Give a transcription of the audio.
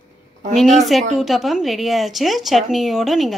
Mini set uttapam ready ஆயாச்சு. சட்னியோடு நீங்கள்.